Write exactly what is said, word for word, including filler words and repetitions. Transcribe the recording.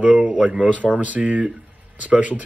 Although, like most pharmacy specialties,